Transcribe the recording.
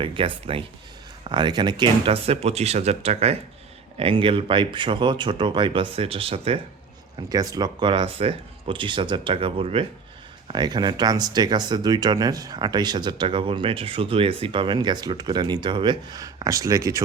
Gas নাই। আর এখানে Kent আছে 25,000 টাকায়, অ্যাঙ্গেল পাইপ সহ, ছোট পাইপ আছে এটার সাথে, গ্যাস লক করা আছে, 25,000 টাকা পড়বে। আর এখানে ট্রান্সটেক আছে 2 টনের, 28,000 টাকা পড়বে। এটা শুধু এসি পাবেন, গ্যাস লোড করে নিতে হবে। আসলে কিছু।